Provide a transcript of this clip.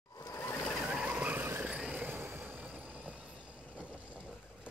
(no speech)